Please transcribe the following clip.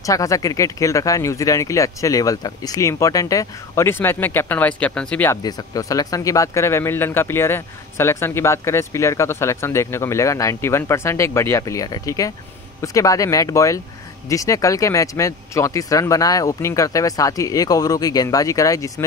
अच्छा खासा क्रिकेट खेल रखा है न्यूजीलैंड के लिए अच्छे लेवल तक, इसलिए इंपॉर्टेंट है। और इस मैच में captain vice captaincy भी आप दे सकते हो। सिलेक्शन की बात करें, विंबलडन का प्लेयर है। सिलेक्शन की बात करें इस प्लेयर का तो सिलेक्शन देखने को मिलेगा 91%, एक बढ़िया प्लेयर है, ठीक है। उसके बाद है मैट बॉयल, जिसने कल के मैच में 34 रन बनाए ओपनिंग करते हुए, साथ ही एक ओवरों की गेंदबाजी कराई जिसमें